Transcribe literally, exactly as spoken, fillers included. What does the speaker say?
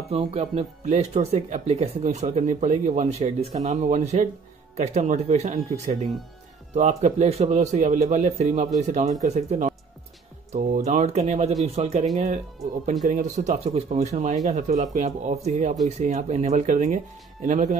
आप लोगों को अपने प्ले स्टोर से एक एप्लीकेशन को इंस्टॉल करनी पड़ेगी वन शेड, जिसका नाम है one shade custom notification and quick setting. तो आपका प्ले स्टोर पर दोस्तों ये अवेलेबल है, फ्री में आप लोग इसे डाउनलोड कर सकते हैं। तो डाउनलोड करने के बाद जब इंस्टॉल करेंगे, ओपन करेंगे दोस्तों, तो आपसे कुछ परमिशन मांगेगा। सबसे पहले आपको यहाँ पर ऑफ दिखेगा, आप लोग इसे यहाँ पे इनेबल कर देंगे। इनेबल करने।